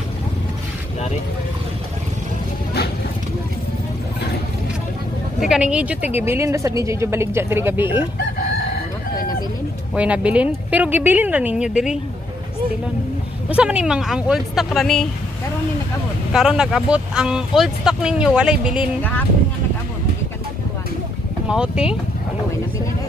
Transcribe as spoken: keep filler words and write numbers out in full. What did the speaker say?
Dari. Ti kaning ijo ti gibilin ra sad ni Jojo baligya diri gabi eh. Way nabilin. Way nabilin. Pero gibilin ra ninyo diri. Stilon. Unsa man ni mga ang old stock ra ni? Karon ni nag-abot. Karon nag-abot ang old stock ninyo walay bilin. Gahapon nga nag-abot gikan sa tuwan. Mao ti? Way nabilin.